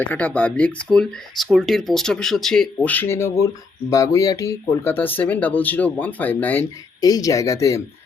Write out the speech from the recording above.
Calcutta public school. স্কুলটির post office হচ্ছে অশ্বিনীনগর, বাগুইআটি, কলকাতা 700159 এই জায়গাতে।